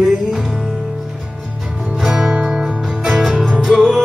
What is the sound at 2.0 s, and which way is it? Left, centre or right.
Music, centre.